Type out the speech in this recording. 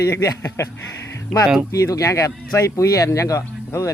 จักเดียวมาทุกปีทุกอย่างก็ใส่ปุ๋ยอันหยังก็เขาเอิ้น